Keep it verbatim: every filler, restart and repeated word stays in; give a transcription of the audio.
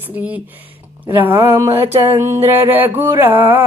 Shri Ramchandra Raghura.